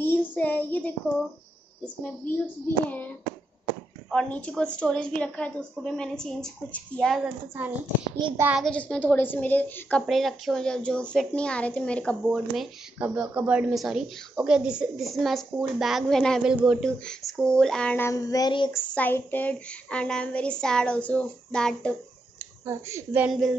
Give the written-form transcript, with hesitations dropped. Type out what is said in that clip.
Wheels है, ये देखो इसमें व्हील्स भी हैं और नीचे को स्टोरेज भी रखा है, तो उसको भी मैंने चेंज कुछ किया है, ज़्यादा था नहीं। ये एक बैग है जिसमें थोड़े से मेरे कपड़े रखे हुए हैं जो फिट नहीं आ रहे थे मेरे कबर्ड में, sorry. Okay, this is my school bag when I will go to school and I am very excited and I am very sad also that when will.